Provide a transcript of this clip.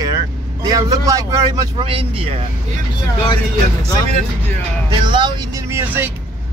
They are look like very much from India. Цыгане едут, да? They love Indian music.